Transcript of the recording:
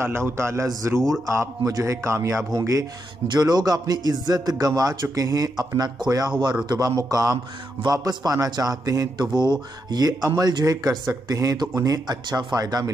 अल्लाह ताला ज़रूर आप जो है कामयाब होंगे। जो लोग अपनी इज़्ज़त गंवा चुके हैं, अपना खोया हुआ रुतबा मुकाम वापस पाना चाहते हैं, तो वो ये अमल जो है कर सकते हैं, तो उन्हें अच्छा फ़ायदा।